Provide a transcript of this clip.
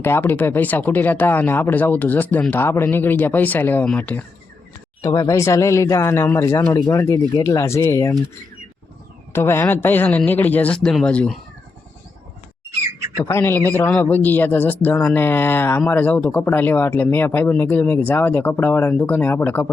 કે આપણી પાસે પૈસા ખૂટી રહ્યા હતા અને આપણે જવું હતું જસદણ, તો આપણે નીકળી ગયા પૈસા લેવા માટે. તો ભાઈ પૈસા લઈ લીધા અને અમારી જાનોડી ગણતી હતી કેટલા છે એમ. તો ભાઈ અમે જ પૈસા લઈને નીકળી ગયા જસદણ બાજુ. તો ફાઇનલી મિત્રો, અમે પગી ગયા હતા જસદણ અને અમારે જવું તો કપડાં લેવા. એટલે મેં ભાઈબંધને કીધું, મેં કે જવા દે કપડાવાળાની દુકાને, આપણે કપડાં.